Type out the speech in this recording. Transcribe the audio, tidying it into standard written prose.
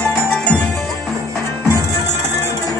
(no speech)